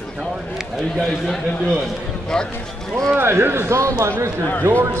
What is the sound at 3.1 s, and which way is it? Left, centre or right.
Speech, right.